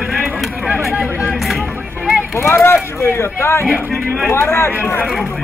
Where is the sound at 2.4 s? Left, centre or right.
Left.